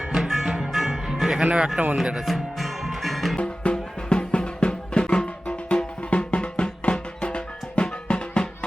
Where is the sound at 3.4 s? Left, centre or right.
Left.